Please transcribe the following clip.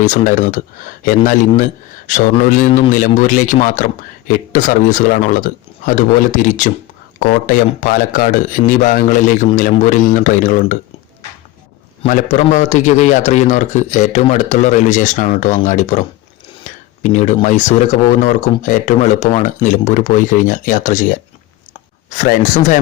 ഉണ്ടായിരുന്നത്. എന്നാൽ ഇന്ന് ഷൊർണൂരിൽ നിന്നും നിലമ്പൂരിലേക്ക് മാത്രം 8 സർവീസുകളാണുള്ളത്. അതുപോലെ തിരിച്ചും കോട്ടയം, പാലക്കാട് എന്നീ ഭാഗങ്ങളിലേക്കും നിലമ്പൂരിൽ നിന്നും ട്രെയിനുകളുണ്ട്. മലപ്പുറം ഭാഗത്തേക്കൊക്കെ യാത്ര ചെയ്യുന്നവർക്ക് ഏറ്റവും അടുത്തുള്ള റെയിൽവേ സ്റ്റേഷനാണ് കേട്ടോ അങ്ങാടിപ്പുറം. പിന്നീട് മൈസൂരൊക്കെ പോകുന്നവർക്കും ഏറ്റവും എളുപ്പമാണ് നിലമ്പൂർ പോയി കഴിഞ്ഞാൽ യാത്ര ചെയ്യാൻ. ഫ്രണ്ട്സും.